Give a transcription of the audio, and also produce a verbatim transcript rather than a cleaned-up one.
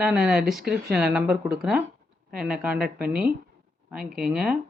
நான் டிஸ்கிரிப்ஷனில் நம்பர் கொடுக்குறேன், என்னை காண்டாக்ட் பண்ணி வாங்கிக்கோங்க.